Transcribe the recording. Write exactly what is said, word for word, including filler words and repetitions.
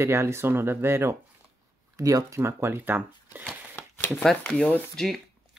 Materiali sono davvero di ottima qualità. Infatti oggi